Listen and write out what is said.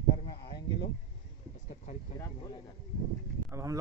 में आएंगे लोग, उसका खरीद खरीद के ले जाएंगे। अब हम।